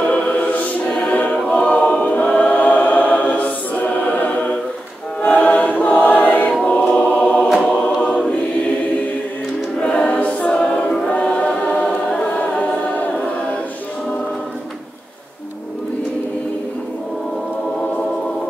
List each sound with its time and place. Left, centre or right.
0.1 s music: left
1.5 s choir: left
6.6 s choir: left
9.8 s choir: left